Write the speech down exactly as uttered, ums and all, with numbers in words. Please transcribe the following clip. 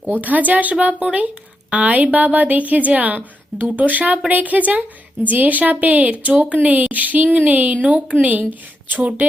কোথা যাস বাপরে? আয় বাবা দেখে যা, দুটো সাপ রেখে যা। যে সাপের চোখ নেই, শিং নেই, নোখ নেই, ছোটে।